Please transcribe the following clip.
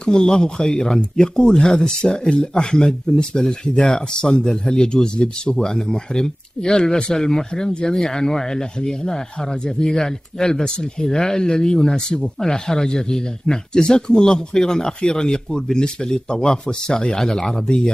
الله خيرا. يقول هذا السائل أحمد: بالنسبة للحذاء الصندل هل يجوز لبسه وأنا محرم؟ يلبس المحرم جميع أنواع الأحذية، لا حرج في ذلك، يلبس الحذاء الذي يناسبه ولا حرج في ذلك. نعم. جزاكم الله خيرا. أخيرا يقول: بالنسبة للطواف والسعي على العربية.